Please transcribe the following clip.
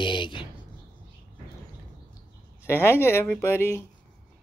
Big. Say hi to everybody.